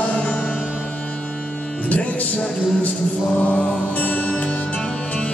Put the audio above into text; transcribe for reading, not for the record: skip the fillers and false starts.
It takes seconds to fall.